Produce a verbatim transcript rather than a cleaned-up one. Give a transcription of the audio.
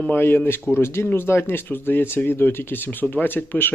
Має низьку роздільну здатність, тут, здається, відео тільки сімсот двадцять пише.